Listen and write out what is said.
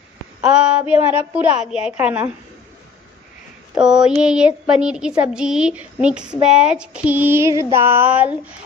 अभी हमारा पूरा आ गया है खाना। तो ये पनीर की सब्जी, मिक्स वेज, खीर, दाल।